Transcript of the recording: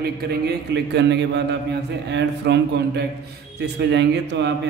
Click करेंगे। Click करने के बाद आप यहाँ से add from contact, तो इस पर जाएंगे तो आप।